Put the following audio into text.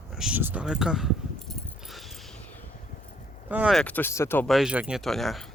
Jeszcze z daleka. A jak ktoś chce, to obejrzy, jak nie, to nie.